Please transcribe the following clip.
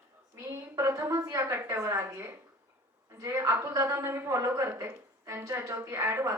मी प्रथमच या कट्ट्यावर आली आहे. म्हणजे अतुल दादांना मी फॉलो करते, त्यांच्या ह्याच्यावरती ॲड.